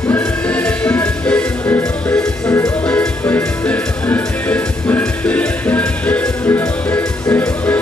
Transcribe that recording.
Para que me dé cariño Salvador, Sandoval.